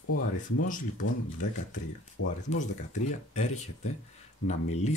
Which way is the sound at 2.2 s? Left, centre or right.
Centre.